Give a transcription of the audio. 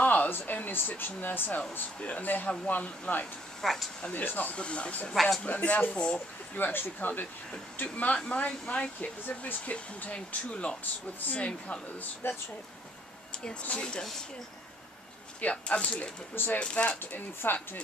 Ours only stitch in their cells, and they have one light. Right. And it's not good enough. Right. And therefore, you actually can't do it. But my kit, does everybody's kit contain two lots with the same colours? That's right. Yes, mine does, yeah. Yeah, absolutely. So that, in fact, in